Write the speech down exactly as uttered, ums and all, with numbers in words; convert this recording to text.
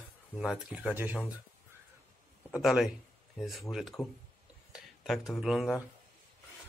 Nawet kilkadziesiąt. A dalej jest w użytku. Tak to wygląda.